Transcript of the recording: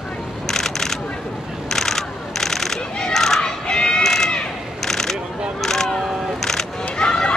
네, 감사합니다.